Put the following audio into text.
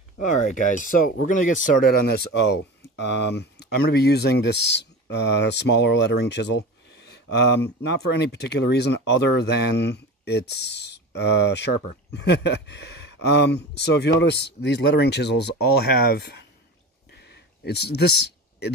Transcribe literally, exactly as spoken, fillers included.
All right, guys, so we're gonna get started on this O. Um, I'm gonna be using this uh, smaller lettering chisel. Um, not for any particular reason other than it's uh, sharper. um, so if you notice, these lettering chisels all have, it's this,